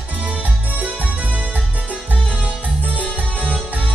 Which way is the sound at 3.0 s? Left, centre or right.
Right.